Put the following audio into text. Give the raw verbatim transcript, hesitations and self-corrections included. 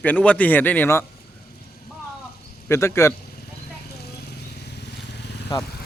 เป็นอุบัติเหตุได้นี่เนาะ เป็นตะเกิด ครับ